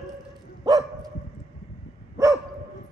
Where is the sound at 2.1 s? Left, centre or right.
Centre.